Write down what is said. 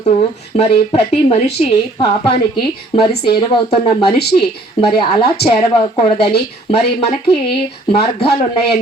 మరి ప్రతి మనిషి పాపానికి మరి చేరువవుతున్న మనిషి మరి అలా చేరవకూడదని మరి మనకి మార్గాలు ఉన్నాయండి.